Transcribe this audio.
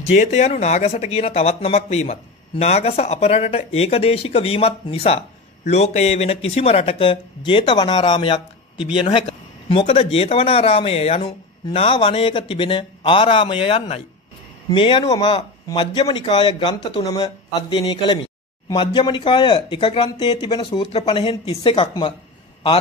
ජේත යනු නාගසට කියන තවත් නමක් වීමත්, නාගස අප රටට ඒකදේශික වීමත් නිසා ලෝකයේ වෙන කිසිම රටක ජේතවනාරාමයක් තිබිය නොහැක. මොකද ජේතවනාරාමය යනු නා වනයක තිබෙන ආරාමය යන්නයි. මේ අනුව මා මජ්ක්‍ධිම නිකාය ග්‍රන්ථ තුනම අධ්‍යයනය කළෙමි. මජ්ක්‍ධිම නිකාය එක ග්‍රන්ථයේ තිබෙන සූත්‍ර 50න් 31ක්ම.